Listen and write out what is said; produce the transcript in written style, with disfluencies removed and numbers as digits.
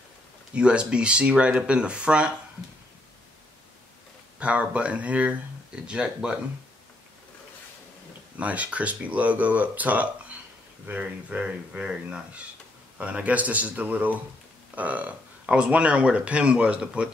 USB-C right up in the front. Power button here, eject button. Nice crispy logo up top. Very, very, very nice. And I guess this is the little, I was wondering where the pin was to put.